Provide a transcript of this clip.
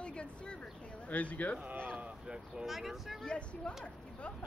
Really good server, Caleb. Is he good? Jack Am I a good server? Yes, you are. You both